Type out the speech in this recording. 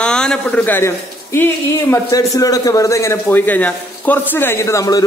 പ്രധാനപ്പെട്ട ഒരു കാര്യം, ഈ മെത്തേഡ്സിലൂടെയൊക്കെ വെറുതെ ഇങ്ങനെ പോയി കഴിഞ്ഞാൽ കുറച്ച് കഴിഞ്ഞിട്ട് നമ്മളൊരു